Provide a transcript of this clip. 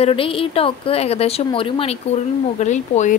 ഇവരുടെ ഈ ടോക്ക് ഏകദേശം 1 മണിക്കൂറിന് മുകളിൽ പോയി.